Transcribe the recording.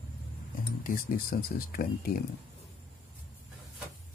and this distance is 20 mm.